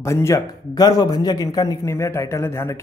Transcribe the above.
भंजक, गर्व भंजक इनका निकनेम या टाइटल है, ध्यान रखिए।